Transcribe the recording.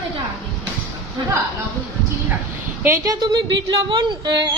এটা আগে খেয়ে লবণ চিনি লাগবে। এইটা তুমি বিট লবণ।